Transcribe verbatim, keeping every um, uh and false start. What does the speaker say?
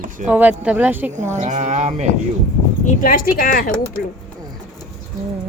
અવાજ તો પ્લાસ્ટિક નો આવે. આ મેં રહ્યું. ઈ પ્લાસ્ટિક આ હે ઉપલું. હમ.